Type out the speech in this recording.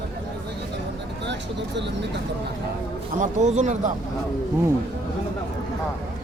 আমার তো ওজনের দাম। হুম। হ্যাঁ।